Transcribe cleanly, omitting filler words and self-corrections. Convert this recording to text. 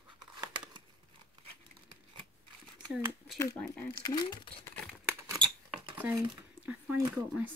So two blind bags marked. So I finally got my